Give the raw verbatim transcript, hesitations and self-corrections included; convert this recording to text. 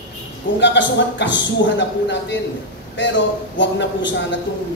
Kung kakasuhan, kasuhan na po natin. Pero wag na po sana itong